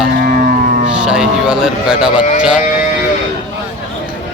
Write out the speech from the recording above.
শাহিওয়ালের বেটা বাচ্চা।